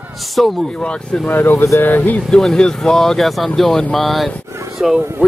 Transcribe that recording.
So moving. A-Rock's sitting right over there. He's doing his vlog as I'm doing mine. So we're